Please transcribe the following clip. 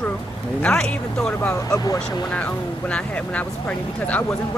Amen. I even thought about abortion when I was pregnant because I wasn't.